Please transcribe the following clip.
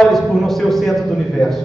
por não ser o centro do universo.